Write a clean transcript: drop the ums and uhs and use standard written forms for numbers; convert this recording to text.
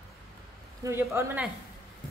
នោះយកប្អូនមកណែ។